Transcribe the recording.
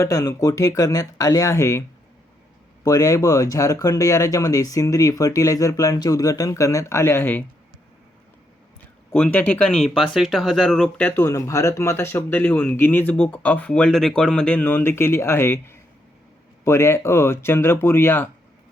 उद्घाटन कोठे करण्यात आले आहे? पर्याय ब, झारखंड या राज्यामध्ये सिंद्री फर्टिलायझर प्लांटचे उद्घाटन करण्यात आले आहे. कोणत्या ठिकाणी 65,000 रोपट्यातून भारतमाता शब्द लिहून Guinness book of world रेकॉर्डमध्ये नोंद केली आहे? पर्याय अ, चंद्रपूर या.